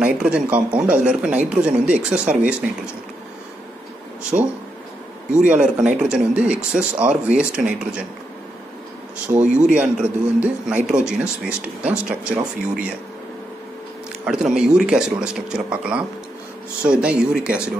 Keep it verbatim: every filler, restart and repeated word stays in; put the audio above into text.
Nitrogen compound, அதில் இருக்க nitrogen வந்து excess or waste nitrogen. So யூரியாவில் இருக்க நைட்ரோஜன் வந்து excess or waste nitrogen. So யூரியான்றது வந்து நைட்ரோஜினஸ் வேஸ்ட். இதுதான் structure of urea. அடுத்து நம்ம யூரிக் ஆசிடோட ஸ்ட்ரக்சரை பார்க்கலாம். ஸோ இதுதான் யூரிக் ஆசிடோட.